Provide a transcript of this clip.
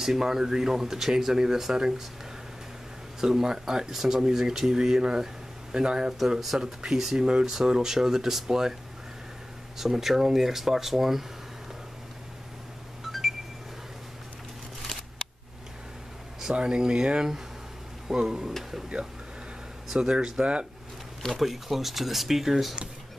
Monitor, you don't have to change any of the settings. So since I'm using a TV and I have to set up the PC mode so it'll show the display. So I'm gonna turn on the Xbox One. Signing me in. Whoa, there we go. So there's that. I'll put you close to the speakers.